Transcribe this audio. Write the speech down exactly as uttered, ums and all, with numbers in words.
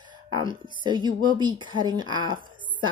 Um, so you will be cutting off some.